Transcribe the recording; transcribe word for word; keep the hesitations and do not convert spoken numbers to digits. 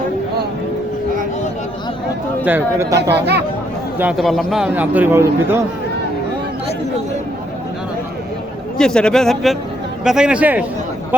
যাই হোক, এটার দামটা জানাতে পারলাম না, আমি আন্তরিকভাবে দুঃখিত। কি হচ্ছে এটা? ব্যথা ব্যথা কিনা শেষ?